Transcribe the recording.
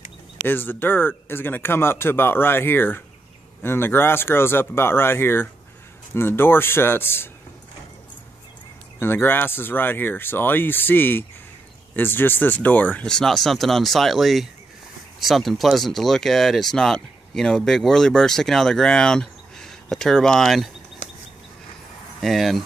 Is the dirt is going to come up to about right here, and then the grass grows up about right here, and the door shuts, and the grass is right here. So all you see is just this door. It's not something unsightly, something pleasant to look at. It's not, you know, a big whirlybird sticking out of the ground, a turbine, and